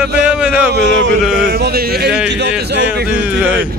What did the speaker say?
Want in je eentje, dat is ook een goed idee.